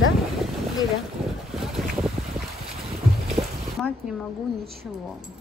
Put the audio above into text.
Да, Лиля? Мать не могу ничего.